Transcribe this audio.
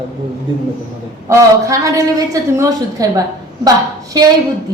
দিব না তোমারে। ও, খানা ঢেলে বেচে তুমি ওষুধ খাইবা, বাহ সেই বুদ্ধি।